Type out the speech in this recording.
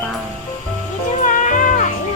이리 와.